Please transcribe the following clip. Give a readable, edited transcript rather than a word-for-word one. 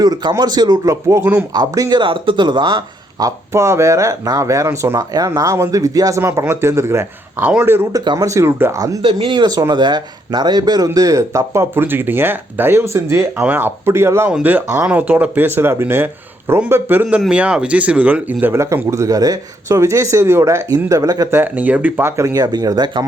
ஒரு கமர்ஷியல் ரூட்டில் போகணும் அப்படிங்கிற அர்த்தத்தில் தான் அப்பா வேற நான் வேறன்னு சொன்னான். ஏன்னா நான் வந்து வித்தியாசமாக படங்களை தேர்ந்தெடுக்கிறேன், அவனுடைய route commercial route. அந்த மீனிங்கில் சொன்னதை நிறைய பேர் வந்து தப்பாக புரிஞ்சுக்கிட்டீங்க. தயவு செஞ்சு அவன் அப்படியெல்லாம் வந்து ஆணவத்தோடு பேசலை அப்படின்னு ரொம்ப பெருந்தன்மையாக விஜய் சேதுபதிகள் இந்த விளக்கம் கொடுத்துருக்காரு. ஸோ விஜய் சேதுபதியோட இந்த விளக்கத்தை நீங்கள் எப்படி பார்க்குறீங்க அப்படிங்கிறத.